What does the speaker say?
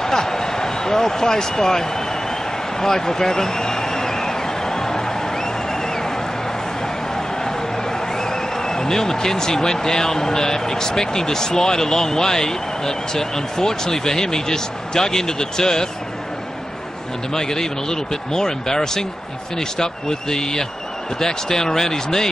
Well placed by Michael Bevan. Well, Niall McKenzie went down expecting to slide a long way, but unfortunately for him, he just dug into the turf. And to make it even a little bit more embarrassing, he finished up with the Dax down around his knee.